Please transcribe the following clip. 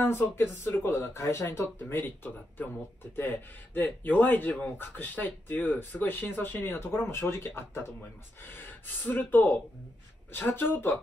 即決することが会社にとってメリットだって思ってて、で、弱い自分を隠したいっていうすごい深層心理のところも正直あったと思います。すると、社長とは